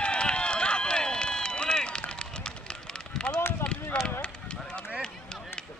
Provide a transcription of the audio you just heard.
Balony tam biega, nie?